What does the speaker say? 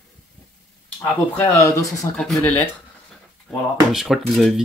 À peu près 250 ml. Voilà. Je crois que vous avez